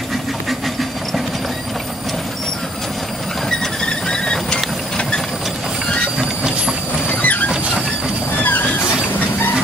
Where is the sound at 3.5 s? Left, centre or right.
Centre.